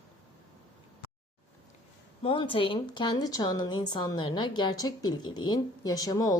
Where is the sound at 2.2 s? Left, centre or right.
Left.